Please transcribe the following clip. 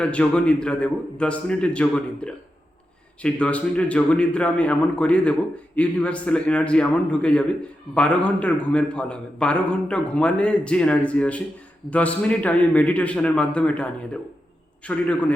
যোগনিদ্রা দেব, 10 মিনিটের যোগনিদ্রা। সেই 10 মিনিটের যোগনিদ্রা আমি এমন করিয়ে দেবো, ইউনিভার্সাল এনার্জি এমন ঢুকে যাবে, 12 ঘন্টার ঘুমের ফল হবে। 12 ঘন্টা ঘুমালে যে এনার্জি আসে, 10 মিনিট আমি মেডিটেশনের মাধ্যমে এটা আনিয়ে দেবো। শরীরে কোনো